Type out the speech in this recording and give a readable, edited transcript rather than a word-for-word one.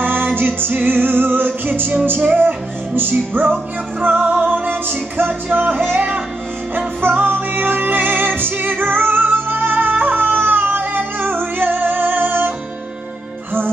Tied you to a kitchen chair, and she broke your throne and she cut your hair, and from your lips she drew hallelujah.